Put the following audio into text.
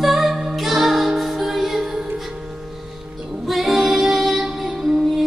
Thank God for you, the women.